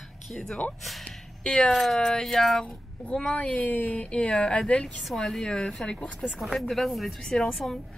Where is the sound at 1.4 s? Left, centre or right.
Centre.